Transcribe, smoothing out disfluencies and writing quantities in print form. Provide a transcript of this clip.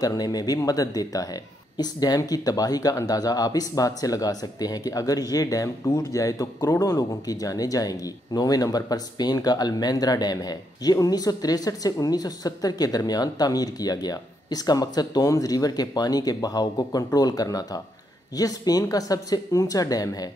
करने में भी मदद देता है। इस डैम की तबाही का अंदाज़ा आप इस बात से लगा सकते हैं कि अगर ये डैम टूट जाए तो करोड़ों लोगों की जानें जाएंगी। 9वें नंबर पर स्पेन का अल्मेंद्रा डैम है। ये 1963 से 1970 के दरमियान तामीर किया गया। इसका मकसद तोम्स रिवर के पानी के बहाव को कंट्रोल करना था। ये स्पेन का सबसे ऊंचा डैम है।